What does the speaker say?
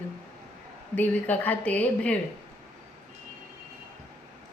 देविका खाते भेळ.